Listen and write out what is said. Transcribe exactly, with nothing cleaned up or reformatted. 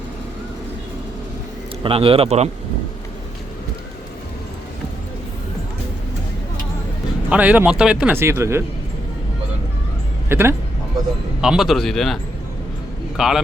இப்போ நாங்கள் ஏற போகிறோம். ஆனால் இதில் மொத்தம் எத்தனை சீட் இருக்குது? எத்தனை? ஐம்பத்தொரு சீட். என்ன காலம்.